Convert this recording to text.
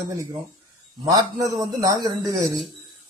நிற்கிறோம். மாட்டினது வந்து நாங்கள் 2 பேர்.